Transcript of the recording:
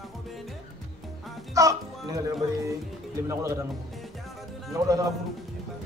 Ah, ne ga le bari lemina ko daga danga. Na ko daga buru.